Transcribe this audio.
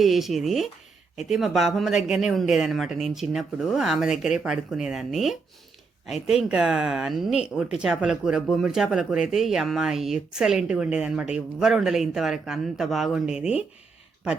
చేసేది. అయితే మా బాపమ్మ దగ్గరనే ఉండేదన్నమాట నేను చిన్నప్పుడు, ఆమె దగ్గరే పడుకునేదాన్ని. అయితే ఇంకా అన్నీ ఒట్టి చేపల కూర, బొమ్మిడి చేపల కూర అయితే ఈ అమ్మ ఎక్సలెంట్గా ఉండేది అనమాట. ఎవ్వరు వండలే ఇంతవరకు, అంత బాగుండేది.